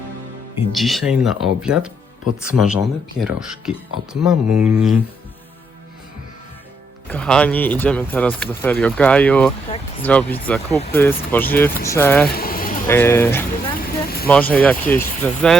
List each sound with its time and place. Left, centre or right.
0.7 s speech: centre
7.1 s speech: centre
10.7 s speech: centre
10.9 s speech: centre
11.7 s speech: left
11.9 s speech: centre
12.3 s a sound: left
12.9 s speech: centre
13.7 s vehicle: left
14.3 s speech: centre